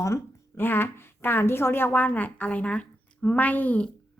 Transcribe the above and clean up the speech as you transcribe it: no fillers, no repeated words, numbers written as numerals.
มนะคะการที่เขาเรียกว่าอะไรนะ ไม่